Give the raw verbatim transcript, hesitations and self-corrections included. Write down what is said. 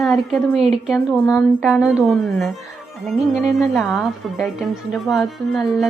ആർക്കത് മേടിക്കാൻ തോന്നാനിട്ടാണ് തോന്നുന്നത്. അല്ലെങ്കിൽ ഇങ്ങനെയൊന്നുമല്ല, ആ ഫുഡ് ഐറ്റംസിന്റെ ഭാഗത്തും നല്ല.